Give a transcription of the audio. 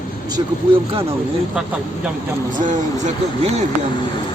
Przekopują kanał, nie? Tak, Jan. Nie w Jamnie.